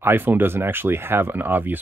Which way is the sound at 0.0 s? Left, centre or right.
Right.